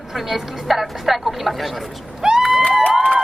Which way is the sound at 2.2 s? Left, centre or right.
Right.